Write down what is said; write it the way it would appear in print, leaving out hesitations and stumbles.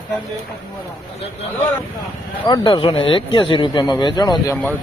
1881 રૂપિયામાં વેચાણો છે માલ.